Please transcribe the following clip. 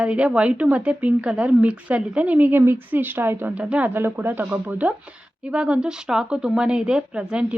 ಇದೆ. ವೈಟು ಮತ್ತು pink colour ಮಿಕ್ಸಲ್ಲಿದೆ. ನಿಮಗೆ ಮಿಕ್ಸ್ ಇಷ್ಟ ಆಯಿತು ಅಂತಂದರೆ ಅದರಲ್ಲೂ ಕೂಡ ತಗೋಬೋದು. ಇವಾಗಂತೂ ಸ್ಟಾಕು ತುಂಬಾ ಇದೆ ಪ್ರೆಸೆಂಟ್.